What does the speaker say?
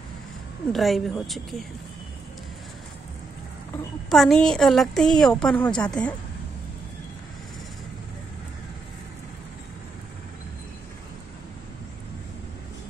Dry भी हो चुकी है। पानी लगते ही ये ओपन हो जाते हैं।